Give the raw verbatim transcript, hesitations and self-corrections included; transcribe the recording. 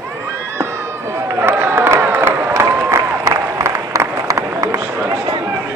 Strikes two.